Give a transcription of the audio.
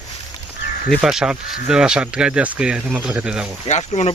Nipa shirt দেওয়া shirt গায়ে দিয়ে আজকে নিমন্ত্রণ খেতে যাবো।